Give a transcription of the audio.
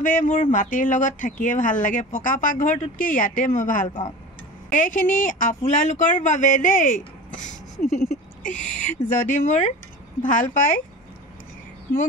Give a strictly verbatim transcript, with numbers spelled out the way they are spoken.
মোৰ মাটিৰ লগত থাকিয়ে ভাল লাগে, পকা পাকঘৰটোতকৈ ইয়াতে মই ভাল পাওঁ। এইখিনি আপোনালোকৰ বাবে দেই, যদি মোৰ ভাল পায়। মোক।